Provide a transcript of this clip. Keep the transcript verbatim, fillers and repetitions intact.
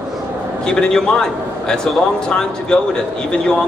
Keep it in your mind. It's a long time to go with it. Even you're on.